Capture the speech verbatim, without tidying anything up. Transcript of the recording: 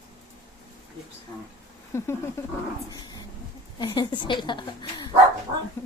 Lips. Ayan sila.